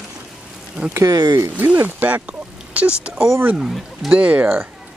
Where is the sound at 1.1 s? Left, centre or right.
Right.